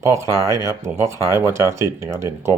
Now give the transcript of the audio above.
พ่อคล้ายนะครับหลวงพ่อคล้ายวาจาสิทธิ์นะครับเหรียญกลม